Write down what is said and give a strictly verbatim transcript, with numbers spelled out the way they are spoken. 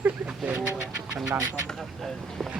ชัดเจนดังๆ